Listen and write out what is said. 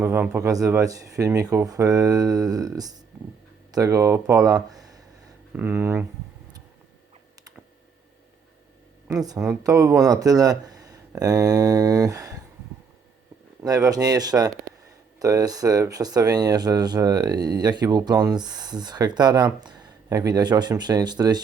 Wam pokazywać filmików z tego pola. No co, no to by było na tyle. Najważniejsze to jest przedstawienie, że jaki był plon z hektara. Jak widać 8,40.